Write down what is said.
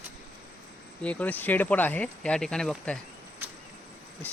इकडे शेड पण आहे या ठिकाणी बघताय.